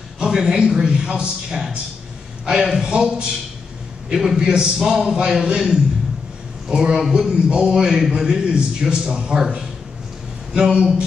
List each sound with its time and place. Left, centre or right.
0.2 s a man's voice: centre
4.7 s a man's voice: centre
5.1 s a man's voice: right
10.5 s a man's voice: centre